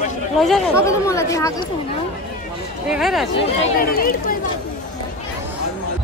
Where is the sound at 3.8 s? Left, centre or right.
Left.